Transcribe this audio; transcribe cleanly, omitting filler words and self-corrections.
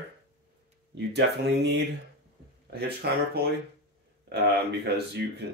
You definitely need a Hitchclimber pulley because you can.